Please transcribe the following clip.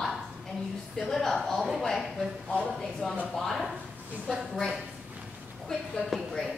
And you just fill it up all the way with all the things. So on the bottom, you put grains, quick cooking grains.